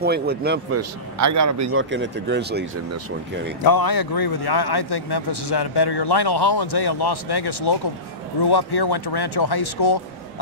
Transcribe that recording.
Point with Memphis, I got to be looking at the Grizzlies in this one, Kenny. Oh, I agree with you. I think Memphis has had a better year. Lionel Hollins, a Las Vegas local, grew up here, went to Rancho High School.